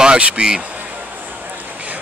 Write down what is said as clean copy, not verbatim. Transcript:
5-speed.